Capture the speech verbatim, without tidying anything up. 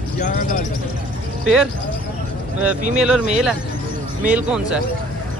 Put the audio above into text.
ग्यारह हज़ार। Pair female और मेल है। मेल कौन सा है?